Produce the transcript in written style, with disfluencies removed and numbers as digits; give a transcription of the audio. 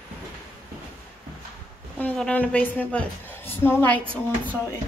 I'm gonna go down the basement, but there's no lights on, so it